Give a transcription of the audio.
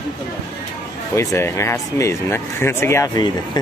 Pois é, mas é assim mesmo, né? Seguir a vida.